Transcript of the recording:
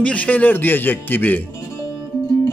Bir şeyler diyecek gibi.